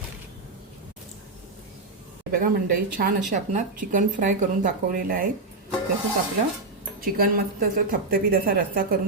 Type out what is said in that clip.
बघा मंडळी, छान असे आपण चिकन फ्राय करून दाखवलेलं आहे. तसंच आपलं चिकन मस्त असं थपथपीत असा रस्सा करून.